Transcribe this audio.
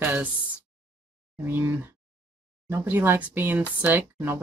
Because, I mean, nobody likes being sick.